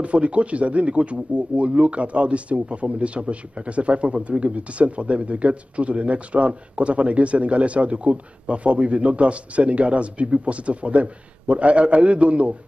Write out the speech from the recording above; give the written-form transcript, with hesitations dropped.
For the coaches, I think the coach will look at how this team will perform in this championship. Like I said, 5 points from 3 games is decent for them. If they get through to the next round, quarterfinal against Senegal, let's see how they could perform. If they knock down Senegal, that's big, big positive for them. But I really don't know.